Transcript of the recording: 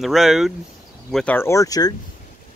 The road with our orchard.